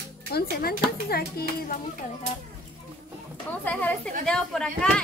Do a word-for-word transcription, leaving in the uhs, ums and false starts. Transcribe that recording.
Once, entonces aquí vamos a dejar. Vamos a dejar este video por acá.